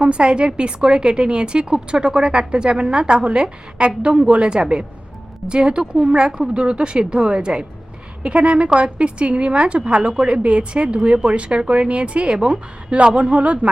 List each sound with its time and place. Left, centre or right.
0.0 s a woman's voice: right